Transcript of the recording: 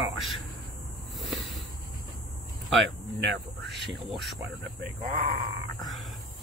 Gosh. I have never seen a wolf spider that big. Ah.